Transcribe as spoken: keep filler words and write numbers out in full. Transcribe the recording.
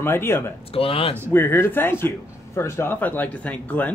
From IdeaMensch. What's going on? We're here to thank you. First off, I'd like to thank Glenn.